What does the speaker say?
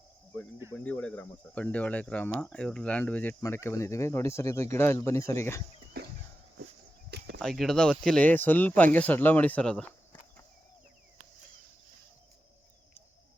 ಬಂಡಿಹೊಳೆ ಗ್ರಾಮ ಸರ್. ಬಂಡಿಹೊಳೆ ಗ್ರಾಮ. ಇವರು ಲ್ಯಾಂಡ್ ವಿಸಿಟ್ ಮಾಡೋಕ್ಕೆ ಬಂದಿದ್ದೀವಿ. ನೋಡಿ ಸರ್, ಇದು ಗಿಡ. ಇಲ್ಲಿ ಬನ್ನಿ ಸರ್. ಈಗ ಆ ಗಿಡದ ಒತ್ತಿಲಿ ಸ್ವಲ್ಪ ಹಂಗೆ ಸಡ್ಲ ಮಾಡಿ ಸರ್ ಅದು.